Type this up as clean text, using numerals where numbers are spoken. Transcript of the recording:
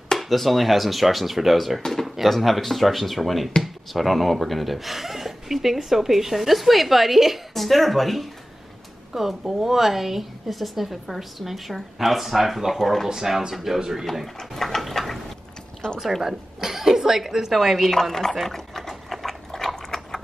This only has instructions for Dozer. Yeah. Doesn't have instructions for Winnie, so I don't know what we're going to do. He's being so patient. Just wait, buddy. It's dinner, buddy. Good boy. Just to sniff it first to make sure. Now it's time for the horrible sounds of Dozer eating. Oh, sorry, bud. He's like, there's no way I'm eating one this thing.